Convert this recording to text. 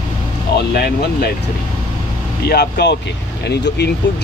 और line 1 line 3, ये आपका ओके। यानी जो इनपुट।